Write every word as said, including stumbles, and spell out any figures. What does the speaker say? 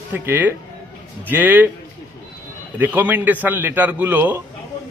থেকে যে রেকমেন্ডেশন লেটারগুলো।